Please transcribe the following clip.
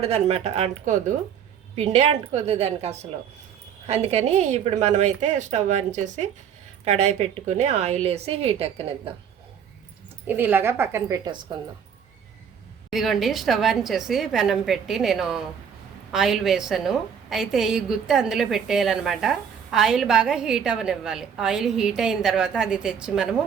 అనమాట, అంటుకోదు, పిండే అంటుకోదు దానికి అసలు. అందుకని ఇప్పుడు మనమైతే స్టవ్ ఆన్ చేసి కడాయి పెట్టుకుని ఆయిల్ వేసి హీట్ ఎక్కనిద్దాం. ఇది ఇలాగా పక్కన పెట్టేసుకుందాం. ఇదిగోండి, స్టవ్ ఆన్ చేసి పెనం పెట్టి నేను ఆయిల్ వేసాను. అయితే ఈ గుత్తి అందులో పెట్టేయాలన్నమాట. ఆయిల్ బాగా హీట్ అవ్వనివ్వాలి. ఆయిల్ హీట్ అయిన తర్వాత అది తెచ్చి మనము